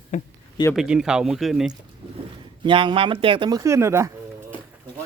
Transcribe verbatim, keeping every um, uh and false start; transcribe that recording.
พี่เอาไปกินข้าวเมื่อคืนนี้ ย่างมามันแตกแต่เมื่อคืนเลยนะ เออ